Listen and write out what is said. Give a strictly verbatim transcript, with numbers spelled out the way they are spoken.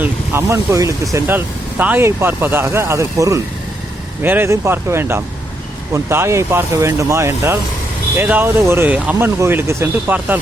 அம்மன் கோயிலுக்கு சென்றால் தாயை பார்ப்பதாக அதற்கு பொருள். வேற எதுவும் பார்க்க வேண்டாம். உன் தாயை பார்க்க வேண்டுமா என்றால் ஏதாவது ஒரு அம்மன் கோயிலுக்கு சென்று பார்த்தால்.